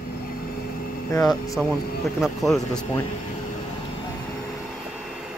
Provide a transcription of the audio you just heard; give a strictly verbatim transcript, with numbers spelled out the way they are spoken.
Yeah, someone's picking up clothes at this point.